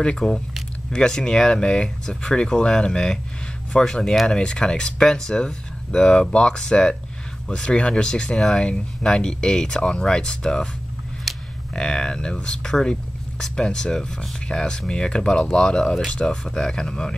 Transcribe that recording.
Pretty cool. If you guys seen the anime, it's a pretty cool anime. Fortunately, the anime is kind of expensive. The box set was $369.98 on RightStuf, and it was pretty expensive, if you ask me. I could have bought a lot of other stuff with that kind of money.